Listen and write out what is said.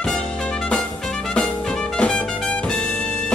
(no speech)